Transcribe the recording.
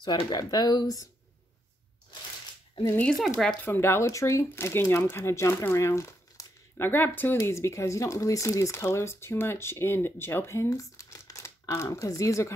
So I had to grab those. And then these I grabbed from Dollar Tree. Again, y'all, I'm kind of jumping around. And I grabbed two of these because you don't really see these colors too much in gel pens. Because these are kind